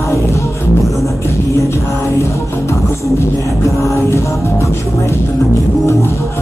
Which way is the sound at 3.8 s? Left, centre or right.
Left.